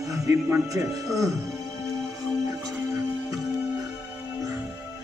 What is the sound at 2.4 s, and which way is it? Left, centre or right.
Music, right.